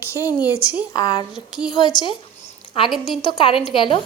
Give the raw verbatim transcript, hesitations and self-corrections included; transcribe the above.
খেয়ে নিয়েছি। আর কি হয়েছে, আগের দিন তো কারেন্ট গেল।